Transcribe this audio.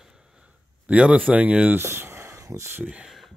The other thing is, let's see.